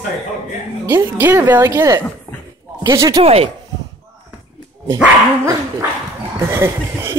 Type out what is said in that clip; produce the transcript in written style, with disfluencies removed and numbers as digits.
Get it, Billy, get it. Get your toy.